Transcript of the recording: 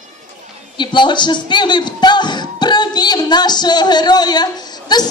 І благочестивий птах провів нашого героя до.